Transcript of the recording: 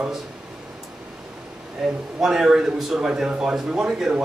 And one area that we sort of identified is we want to get away.